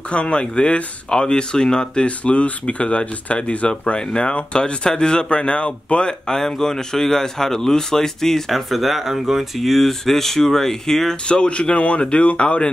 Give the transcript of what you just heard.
Come like this, obviously not this loose because I just tied these up right now. So I just tied these up right now, but I am going to show you guys how to loose lace these, and for that I'm going to use this shoe right here. So what you're going to want to do, out and